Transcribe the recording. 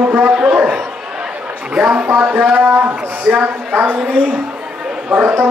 Yang pada siang kali ini bertemu.